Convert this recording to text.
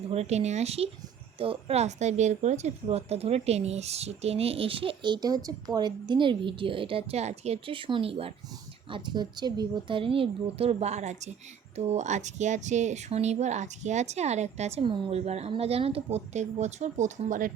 ধরে টেনে আসি। তো রাস্তায় বের করেছে, রথটা ধরে টেনে এসেছি। টেনে এসে এইটা হচ্ছে পরের দিনের ভিডিও। এটা হচ্ছে আজকে হচ্ছে শনিবার, আজকে হচ্ছে বিপত্তারিণীর ব্রতর বার আছে। তো আজকে আছে শনিবার, আজকে আছে আর একটা আছে মঙ্গলবার। আমরা জানো তো প্রত্যেক বছর প্রথমবারের।